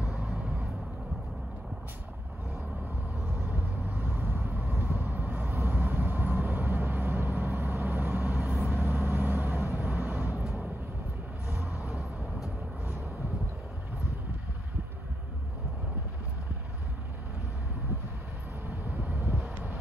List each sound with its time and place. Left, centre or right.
4.1 s vehicle: right
11.8 s vehicle: left